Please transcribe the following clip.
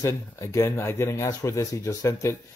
Again, I didn't ask for this. He just sent it.